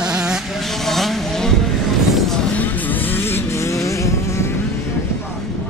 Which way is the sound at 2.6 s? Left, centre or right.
Left.